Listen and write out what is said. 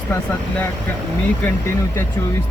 तासातल्या मी continue त्या 24.